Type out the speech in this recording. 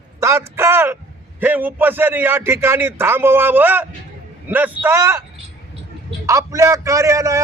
तात्काळ हे उपोषण या ठिकाणी थांबवावं, नसता आपल्या कार्यालयात.